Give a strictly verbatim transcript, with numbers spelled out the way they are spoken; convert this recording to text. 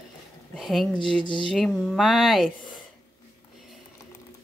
Rende demais.